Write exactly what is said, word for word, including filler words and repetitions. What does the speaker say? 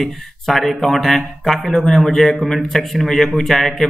सारे अकाउंट हैं। काफ़ी लोगों ने मुझे कमेंट सेक्शन में ये पूछा है कि।